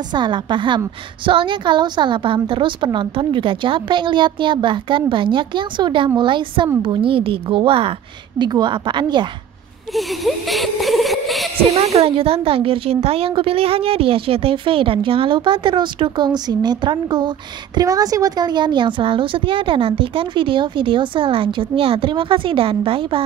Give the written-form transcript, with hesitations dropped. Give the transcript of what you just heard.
Salah paham. Soalnya kalau salah paham terus penonton juga capek ngeliatnya, bahkan banyak yang sudah mulai sembunyi di goa. Di goa apaan ya? Simak kelanjutan Takdir Cinta yang Kupilih hanya di SCTV dan jangan lupa terus dukung sinetronku. Terima kasih buat kalian yang selalu setia dan nantikan video-video selanjutnya. Terima kasih dan bye-bye.